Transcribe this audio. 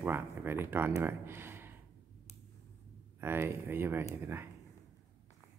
Bạn vẽ đường tròn như vậy. Đấy, bây giờ vẽ như thế này.